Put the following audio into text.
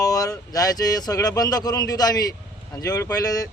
जायचे हे सगळं बंद करून देऊ आम्ही. आणि जेवढे पहिले.